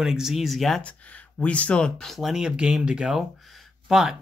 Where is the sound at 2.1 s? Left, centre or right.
Centre.